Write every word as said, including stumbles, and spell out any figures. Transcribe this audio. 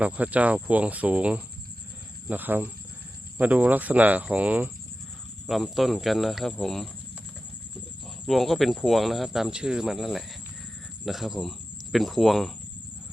หรับข้าวเจ้าพวงสูง นะครับ มาดูลักษณะของ ลำต้นกันนะครับผม รวงก็เป็นพวงนะครับ ตามชื่อมันนั่นแหละ นะครับผมเป็นพวง